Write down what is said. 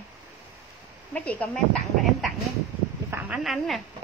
Mấy chị comment tặng rồi em tặng nha. Chị Phạm Ánh Ánh nè.